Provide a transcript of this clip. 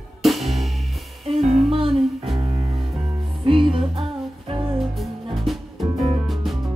In the morning, fever all through the night.